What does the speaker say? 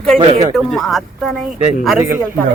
கேட்டும் அத்தனை அரசியல்.